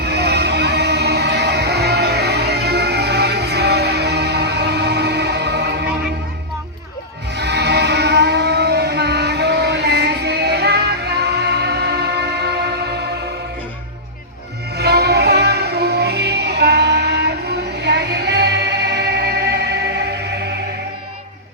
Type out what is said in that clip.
มาดูแลศิลปะ